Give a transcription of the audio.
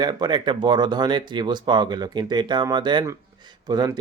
দেওয়ার পর একটা বড় ধরনের ত্রিভুজ পাওয়া গেল, কিন্তু এটা আমাদের প্রধান।